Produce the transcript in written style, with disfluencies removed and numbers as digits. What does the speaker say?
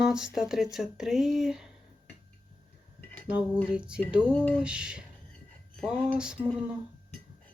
15:33. На вулиці дощ, пасмурно.